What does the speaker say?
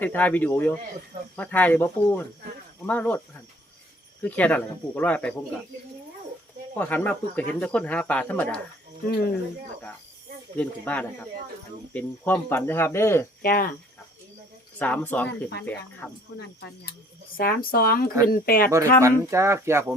ถ่ายวิดีโออยู่ มาถ่ายเลยบ่ปู่ เอามาโลดหั่น คือแค่นั้นแหละครับ ปู่ก็ลอยไป ผมก็พอหันมาปุ๊บก็เห็นแต่คนหาปลาธรรมดา แล้วก็ตื่นขึ้นมานะครับ อันนี้เป็นความฝันนะครับเด้อ จ้า 32 ขึ้น 8 ค่ำ ผู้นั้นฝันหยัง 32 ขึ้น 8 บ่ได้ฝันจักเทื่อผม